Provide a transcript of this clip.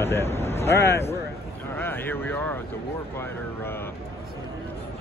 About that. All right, we're out. All right, here we are at the Warfighter.